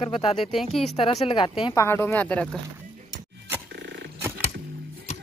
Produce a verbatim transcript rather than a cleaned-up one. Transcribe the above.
बता देते हैं कि इस तरह से लगाते हैं पहाड़ों में अदरक।